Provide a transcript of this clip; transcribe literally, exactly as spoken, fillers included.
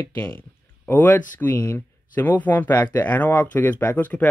Game. OLED screen, similar form factor, analog triggers, backwards compatible.